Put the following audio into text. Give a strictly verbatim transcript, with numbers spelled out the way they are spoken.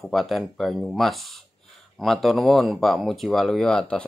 Kabupaten Banyumas. Matur nuwun Pak Muji Waluyo atas.